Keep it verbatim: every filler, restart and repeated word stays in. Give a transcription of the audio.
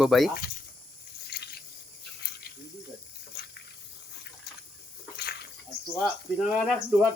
Babay? Hindi ba? At tuwa, pinanganak duha.